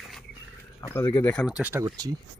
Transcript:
আপনাদেরকে দেখানোর চেষ্টা করছি।